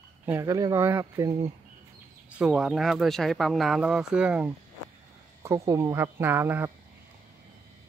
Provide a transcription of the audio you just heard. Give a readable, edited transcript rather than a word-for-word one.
เนี่ยก็เรียบร้อยครับเป็น สวนนะครับ โดยใช้ปั๊มน้ำแล้วก็เครื่อง ควบคุมครับน้ำนะครับ